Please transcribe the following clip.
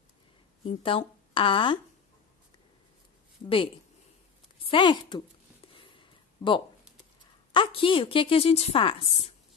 Então, A, B, certo? Bom, aqui o que que a gente faz?